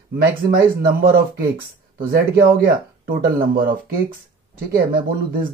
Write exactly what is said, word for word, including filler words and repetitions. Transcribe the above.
Maximise number of cakes, तो Z क्या हो गया, total number of cakes. ठीक है, मैं बोलूं दिस।